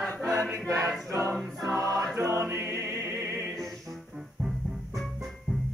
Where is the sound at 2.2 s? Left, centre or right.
Right.